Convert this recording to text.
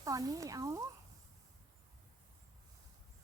ตอนนี้เอา